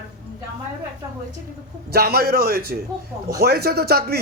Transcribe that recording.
জামাইয়েরও একটা হয়েছে, কিন্তু খুব জামাইয়েরও হয়েছে। খুব কম। হয়েছে তো চাকরি।